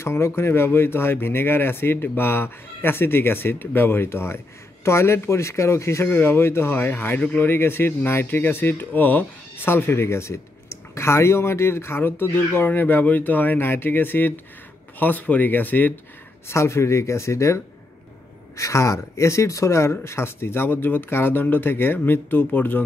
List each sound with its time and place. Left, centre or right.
0.0 s speech: left
16.4 s speech: left
18.6 s speech: left